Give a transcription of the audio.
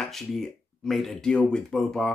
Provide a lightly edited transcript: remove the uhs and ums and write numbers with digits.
Actually made a deal with Boba.